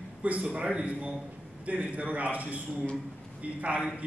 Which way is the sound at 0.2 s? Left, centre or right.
Right.